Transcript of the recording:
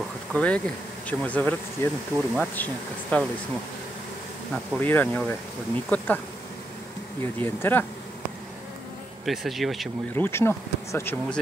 Kod kolege ćemo zavrtiti jednu turu matičnjaka. Stavili smo na poliranje ove od Nikota i od Jentera. Presađivat ćemo i ručno. Sad ćemo uzeti.